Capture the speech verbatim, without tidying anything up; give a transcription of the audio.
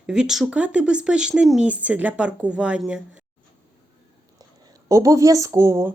Відшукати безпечне місце для паркування. Обов'язково.